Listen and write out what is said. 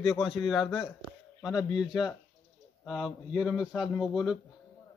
Dehqonchiliklarda mana bu yilcha yerimiz sal nima bo'lib.